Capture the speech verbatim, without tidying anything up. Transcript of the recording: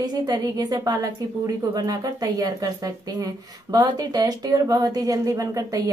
इसी तरीके से पालक की पूड़ी को बनाकर तैयार कर सकते हैं। बहुत ही टेस्टी और बहुत ही जल्दी बनकर तैयार।